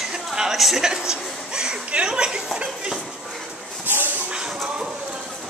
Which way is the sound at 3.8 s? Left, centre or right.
Right.